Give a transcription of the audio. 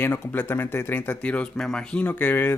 Lleno completamente de 30 tiros. Me imagino que debe